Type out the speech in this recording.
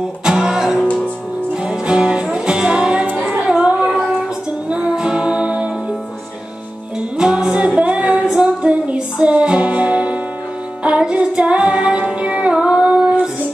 I just died in your arms tonight. It must have been something you said. I just died in your arms.